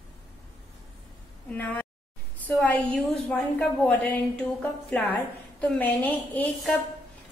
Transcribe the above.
Now, so I use 1 cup water and 2 cup flour. तो मैंने 1 cup